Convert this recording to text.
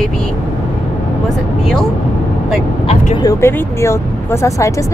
Baby, was it Neil? Like, after who, baby? Neil, what's that scientist name?